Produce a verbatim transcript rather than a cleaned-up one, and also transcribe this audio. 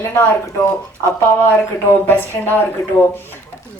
வில்லனா இருக்கட்டும், அப்பாவா இருக்கட்டும், பெஸ்ட் ஃப்ரெண்டாக இருக்கட்டும்.